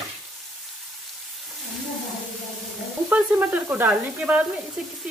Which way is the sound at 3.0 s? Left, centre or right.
Right.